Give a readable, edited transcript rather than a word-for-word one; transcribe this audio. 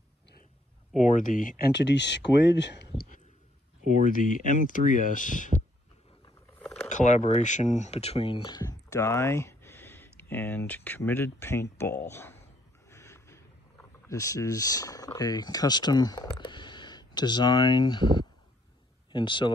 Or the Entity Squid, or the M3S collaboration between Dye and Committed Paintball. This is a custom design in celebration.